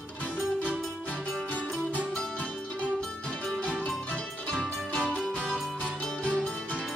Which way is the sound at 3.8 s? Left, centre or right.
Centre.